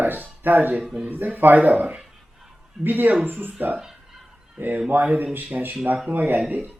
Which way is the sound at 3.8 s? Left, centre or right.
Centre.